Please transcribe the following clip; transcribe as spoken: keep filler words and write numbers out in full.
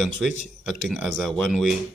Switch acting as a one-way.